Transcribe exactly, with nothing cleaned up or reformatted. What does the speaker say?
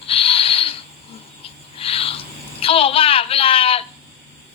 เขาบอกว่าเวลา